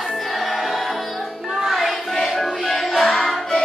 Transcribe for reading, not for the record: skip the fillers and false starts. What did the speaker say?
Mai trebuie lapte.